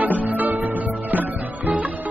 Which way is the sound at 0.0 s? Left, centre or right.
Right.